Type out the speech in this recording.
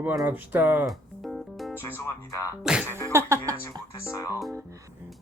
그만합시다. 죄송합니다. 제대로 이해하지 못했어요.